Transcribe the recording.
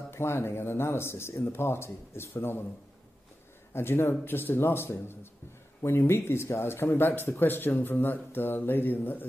Planning and analysis in the party is phenomenal. And you know, just in lastly, when you meet these guys, coming back to the question from that lady in the,